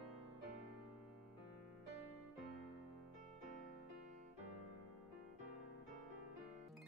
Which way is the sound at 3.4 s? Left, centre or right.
Left.